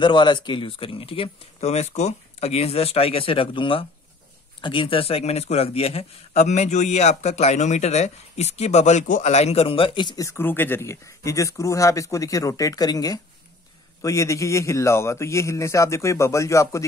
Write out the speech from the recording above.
अंदर वाला scale use करेंगे। ठीक है, तो मैं इसको against the strike ऐसे रख दूंगा। Against the strike मैंने इसको रख दिया है। अब मैं जो ये आपका क्लाइनोमीटर है इसके बबल को अलाइन करूंगा इस स्क्रू के जरिए। ये जो स्क्रू है आप इसको देखिए रोटेट करेंगे तो ये देखिए ये हिल रहा होगा। तो ये हिलने से आप देखो ये बबल जो आपको